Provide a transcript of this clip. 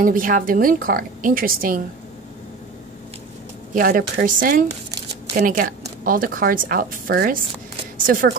And we have the Moon card. Interesting. The other person, gonna get all the cards out first. So for